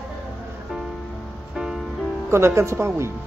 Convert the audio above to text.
Kau nak kan sepawi.